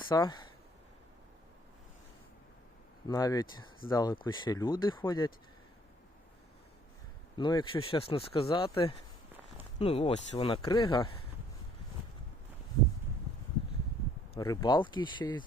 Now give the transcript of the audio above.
Навіть здалеку ще люди ходять. Ну, якщо чесно сказати, ну ось вона крига. Рибалки ще є.